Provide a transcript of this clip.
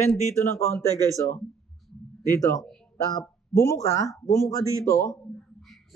Dito ng konti guys, oh. Dito. Bumuka dito.